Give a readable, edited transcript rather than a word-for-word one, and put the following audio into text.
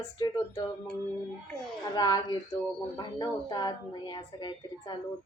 Frustrate होतं, मग राग येतो, मग भांडणं होतात, मग हे असं काहीतरी चालू होतं.